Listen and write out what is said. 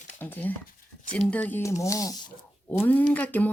이제 찐득이 뭐 온갖 게 뭐.